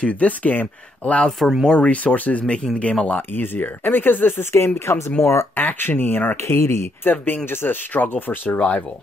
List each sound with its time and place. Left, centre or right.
0.0 s speech: left
2.4 s speech: centre
3.2 s speech: left
4.7 s speech: left
5.6 s speech: left
6.3 s speech: left
7.0 s speech: left
8.5 s speech: left